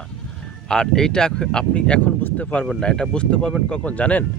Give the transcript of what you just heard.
আর এইটা আপনি এখন বুঝতে পারবেন না, এটা বুঝতে পারবেন কখন জানেন?